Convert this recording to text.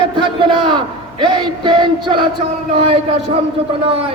থাকবে না। এই ট্রেন চলাচল নয়, এটা সমঝোতা নয়।